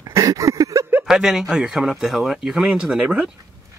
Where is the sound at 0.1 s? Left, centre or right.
Right.